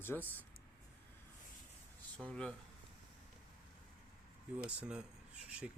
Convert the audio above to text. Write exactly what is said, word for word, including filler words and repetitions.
Alacağız. Sonra yuvasını şu şekilde.